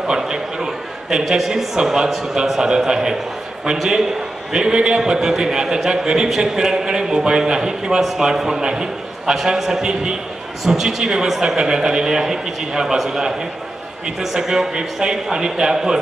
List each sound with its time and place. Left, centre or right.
0.0 s a man's voice: centre
1.1 s a man's voice: centre
1.8 s a man's voice: centre
4.5 s a man's voice: centre
14.2 s a man's voice: centre